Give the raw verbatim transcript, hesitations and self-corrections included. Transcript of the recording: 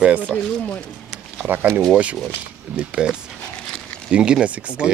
Pesa. For real. Hata kama ni wash wash ni pesa. Ingine six k.